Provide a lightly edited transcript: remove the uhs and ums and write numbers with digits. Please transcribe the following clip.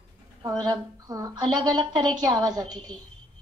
और अब अलग अलग तरह की आवाज आती थी।